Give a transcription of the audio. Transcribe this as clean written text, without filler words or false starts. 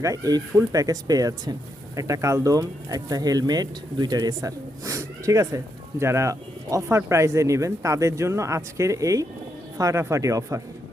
এই full package পেয়ে যাচ্ছেন, একটা কালদম, একটা হেলমেট, দুইটা রেসার। ঠিক আছে, যারা অফার প্রাইসে নেবেন তাদের জন্য আজকের এই ফাটাফাটি অফার।